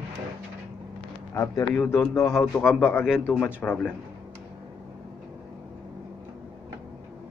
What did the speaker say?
After you don't know how to come back again, too much problem.